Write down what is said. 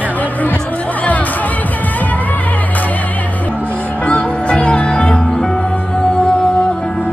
Elles sont trop bien.